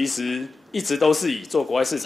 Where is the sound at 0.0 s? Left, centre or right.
Centre.